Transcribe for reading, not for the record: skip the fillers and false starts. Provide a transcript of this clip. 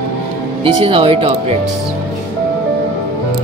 This is how it operates.